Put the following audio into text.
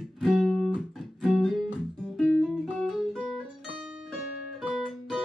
(no speech)